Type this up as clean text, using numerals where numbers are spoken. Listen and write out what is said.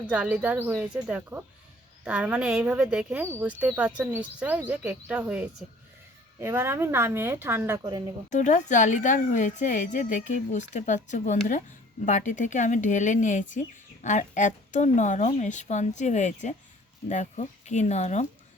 জালিদার হয়েছে দেখো, তার মানে এইভাবে দেখে বুঝতেই পারছো নিশ্চয় যে কেকটা হয়েছে। এবার আমি নামিয়ে ঠান্ডা করে নেব। কতটা জালিদার হয়েছে এই যে দেখেই বুঝতে পারছো বন্ধুরা, বাটি থেকে আমি ঢেলে নিয়েছি। আর এত নরম স্পঞ্জি হয়েছে, দেখো কি নরম।